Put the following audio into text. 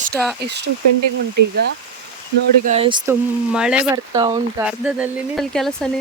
ಇಷ್ಟು ಪೆಂಡಿಂಗ್ ಉಂಟು ಈಗ. ನೋಡಿ ಗಾಯ್ಸ್, ತುಂಬ ಮಳೆ ಬರ್ತಾ ಉಂಟು. ಅರ್ಧದಲ್ಲಿ ಕೆಲಸ.